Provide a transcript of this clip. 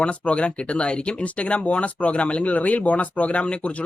Bonus programme കിട്ടുന്നതായിരിക്കും. Instagram bonus programme അല്ലെങ്കിൽ reel bonus പ്രോഗ്രാമിനെ കുറിച്ചുള്ള